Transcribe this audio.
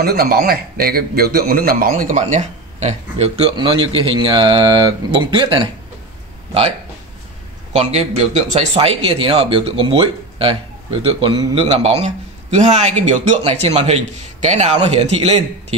Nước làm bóng này, đây cái biểu tượng của nước làm bóng này các bạn nhé. Đây, biểu tượng nó như cái hình bông tuyết này này. Đấy. Còn cái biểu tượng xoáy xoáy kia thì nó là biểu tượng của muối. Đây, biểu tượng của nước làm bóng nhé. Cứ hai cái biểu tượng này trên màn hình, cái nào nó hiển thị lên thì